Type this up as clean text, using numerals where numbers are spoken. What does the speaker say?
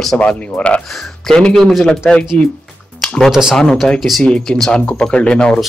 सवाल नहीं हो रहा। कहीं ना कहीं मुझे लगता है कि बहुत आसान होता है किसी एक इंसान को पकड़ लेना और।